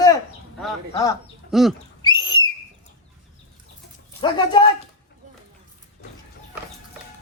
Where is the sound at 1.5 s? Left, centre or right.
Centre.